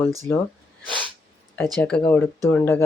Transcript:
బౌల్స్లో. అది చక్కగా ఉడుకుతూ ఉండగా.